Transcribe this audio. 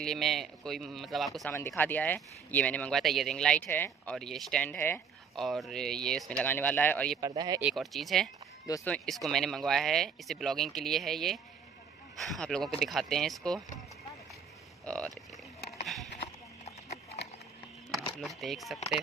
लिए मैं कोई मतलब आपको सामान दिखा दिया है। ये मैंने मंगवाया था, ये रिंग लाइट है और ये स्टैंड है और ये इसमें लगाने वाला है और ये पर्दा है। एक और चीज़ है दोस्तों, इसको मैंने मंगवाया है, इसे ब्लॉगिंग के लिए है ये। आप लोगों को दिखाते हैं इसको और आप लोग देख सकते।